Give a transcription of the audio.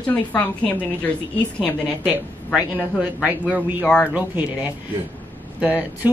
Originally from Camden, New Jersey, East Camden at that, right in the hood, right where we are located at. Yeah. The two